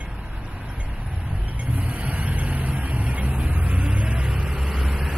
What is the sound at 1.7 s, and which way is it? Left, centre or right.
Vehicle, right.